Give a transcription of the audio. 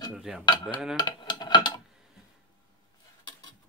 Serriamo bene.